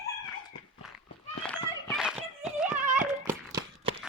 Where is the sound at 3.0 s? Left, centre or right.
Centre.